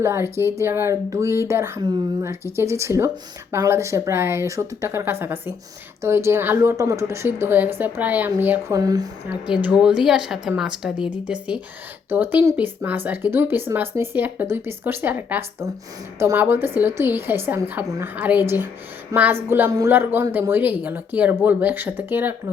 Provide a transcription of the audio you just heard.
আর কি এই জায়গার 2 দেড়হাম আর কি কেজি ছিল, বাংলাদেশে প্রায় 70 টাকার কাছাকাছি। তো এই যে আলু আর টমেটোটা সিদ্ধ হয়ে গেছে প্রায়, আমি এখন আর কি ঝোল দিয়ে আর সাথে মাছটা দিয়ে দিতেছি। তো 3 পিস মাছ আর কি, 2 পিস মাছ নিছি, একটা 2 পিস করছি আর একটা আস্ত। তো মা বলতেছিল তুই খাইছে, আমি খাবো না। আর এই যে মাছগুলা মূলার গন্ধে মরেই গেল, কি আর বলবো, একসাথে কে রাখলো।